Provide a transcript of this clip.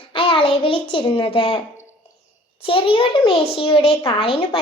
അയാളെ വിളിച്ചിരുന്നത്. ചെറിയൊരു മേശയുടെ കാലിനു.